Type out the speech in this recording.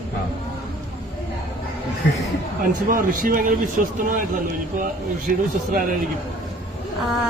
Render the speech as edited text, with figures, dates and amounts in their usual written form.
അൻസിബ, ഋഷി ഭയങ്കര വിശ്വസ്തനായിരുന്നല്ലോ. ഇനിയിപ്പോ ഋഷിയുടെ വിശ്വസ്തനാരായിരിക്കും?